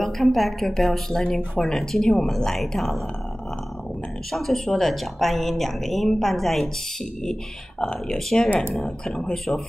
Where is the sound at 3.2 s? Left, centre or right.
Centre.